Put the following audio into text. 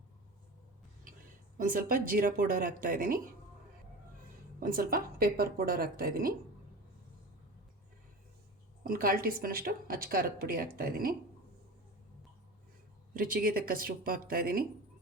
ಒಂದು ಸ್ವಲ್ಪ ಜೀರಾ ಪೌಡರ್ ಹಾಕ್ತಾಯಿದ್ದೀನಿ. ಒಂದು ಸ್ವಲ್ಪ ಪೆಪ್ಪರ್ ಪೌಡರ್ ಹಾಕ್ತಾಯಿದ್ದೀನಿ. ಒಂದು ಕಾಲು ಟೀ ಸ್ಪೂನಷ್ಟು ಅಚ್ಕಾರದ ಪುಡಿ ಹಾಕ್ತಾಯಿದ್ದೀನಿ. ರುಚಿಗೆ ತಕ್ಕಷ್ಟು ಉಪ್ಪು ಹಾಕ್ತಾಯಿದ್ದೀನಿ.